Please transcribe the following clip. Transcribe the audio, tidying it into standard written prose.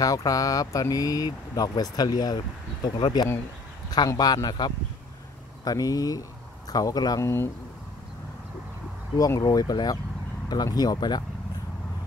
ช้าครับ ตอนนี้ดอกเวสเทเลียตรงระเบียงข้างบ้านนะครับ ตอนนี้เขากำลัง ร่วงโรยไปแล้ว กำลังเหี่ยวไปแล้ว